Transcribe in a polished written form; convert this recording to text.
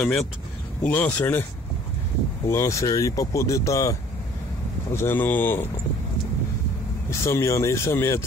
Cimento, o Lancer, né? O Lancer aí para poder tá fazendo, ensameando aí cimento.